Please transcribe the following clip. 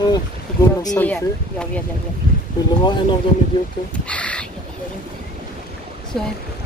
På grund av selfie. Jag vet, jag vet. Vill du vara en av de idioter? Jag vet inte. สวย.